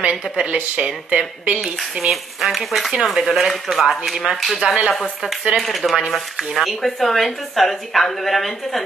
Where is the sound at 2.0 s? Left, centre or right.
Centre.